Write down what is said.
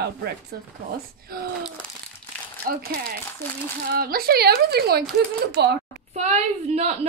Bricks, of course. Okay, so we have, let's show you everything, including the box. 5 not.